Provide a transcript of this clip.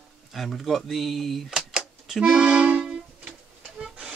And we've got the 2 mil.